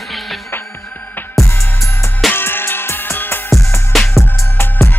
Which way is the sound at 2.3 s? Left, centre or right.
Left.